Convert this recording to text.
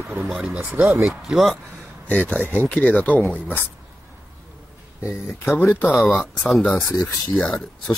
ころもありますが、メッキは、大変綺麗だと思います。キャブレターはサンダンス FCR、そし